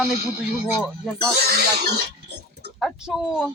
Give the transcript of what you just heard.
Не буду його в'язати ніяким. А чо?